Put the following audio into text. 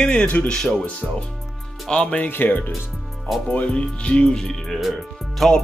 Getting into the show itself, our main characters, our boy Jiuji, tall